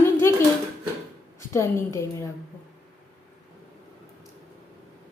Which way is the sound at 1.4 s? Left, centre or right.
Centre.